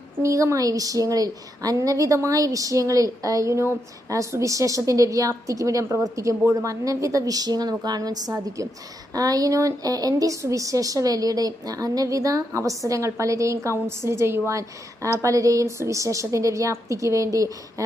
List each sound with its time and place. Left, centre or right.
0.2 s speech: right